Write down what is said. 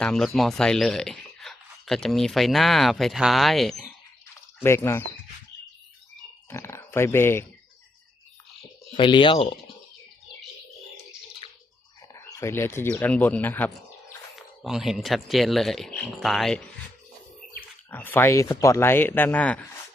ตามรถมอไซค์เลย ก็จะมีไฟหน้าไฟท้าย เบรกหน่อยไฟเบรก ไฟเลี้ยว ไฟเลี้ยวจะอยู่ด้านบนนะครับ มองเห็นชัดเจนเลยทางซ้ายไฟสปอตไลท์ด้านหน้า